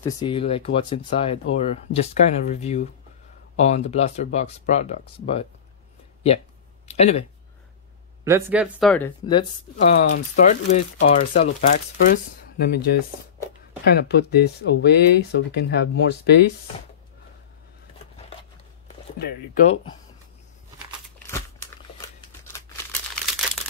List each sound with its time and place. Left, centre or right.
0.0 s speech: centre
6.9 s speech: left
8.2 s speech: centre
9.2 s speech: centre; by 16.5 s left
19.1 s speech: left
19.7 s speech: centre